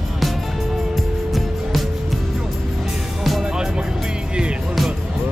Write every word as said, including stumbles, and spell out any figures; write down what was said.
Oh, smoking weed, yeah. What's up?